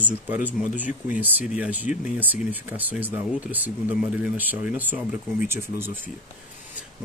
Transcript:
Usurpar os modos de conhecer e agir, nem as significações da outra, segundo a Marilena Chaui na sua obra Convite à Filosofia.